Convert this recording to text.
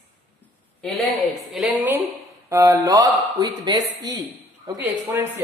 Ln x. Ln mean log with base e, okay, exponential.